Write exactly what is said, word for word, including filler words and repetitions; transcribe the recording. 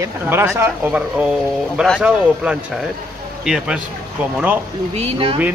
Brasa o, bar- o brasa o plancha, ¿eh? Y después, como no, Lubina. Lubina.